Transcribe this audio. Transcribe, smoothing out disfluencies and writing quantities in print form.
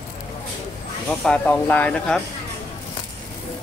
แล้วก็ปลาตองลายนะครับ